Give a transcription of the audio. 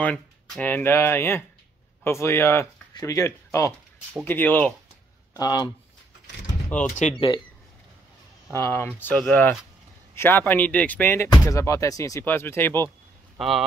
And yeah, hopefully should be good. Oh, we'll give you a little tidbit. So the shop, I need to expand it because I bought that CNC plasma table.